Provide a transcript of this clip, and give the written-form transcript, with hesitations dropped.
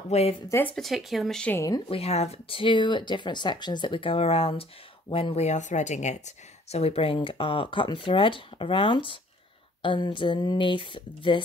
With this particular machine, we have two different sections that we go around when we are threading it. So we bring our cotton thread around underneath this.